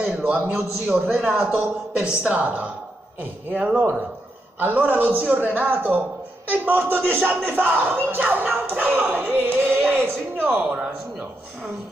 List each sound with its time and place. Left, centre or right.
0.0 s a sound: right
0.6 s a man's voice: right
4.6 s a man's voice: right